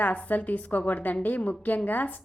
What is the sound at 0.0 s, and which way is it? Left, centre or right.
A woman's voice, left.